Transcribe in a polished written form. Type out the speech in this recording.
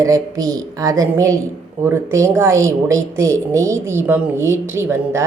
நிரப்பி அதன் மேல் ஒரு தேங்காயை உடைத்து நெய் தீபம் ஏற்றி வந்தால்.